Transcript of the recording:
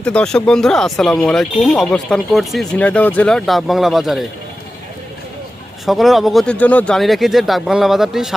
দর্শক বন্ধুরা, আসসালামু আলাইকুম। অবস্থান করছি ঝিনাইদহ জেলার ডাকবাংলা বাজারে। সকলের অবগতির জন্য জানিয়ে রাখি যে ডাকবাংলা বাজারটি